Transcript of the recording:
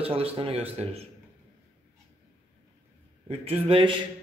Çalıştığını gösterir. 305.